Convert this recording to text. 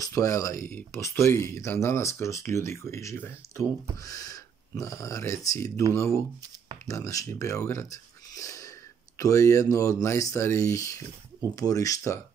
Postojala i postoji i dan danas kroz ljudi koji žive tu, na reci Dunavu, današnji Beograd. To je jedno od najstarijih uporišta.